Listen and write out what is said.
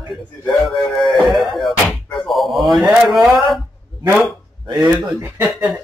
Esse é pessoal, mano. É agora. Não. Aí, doido.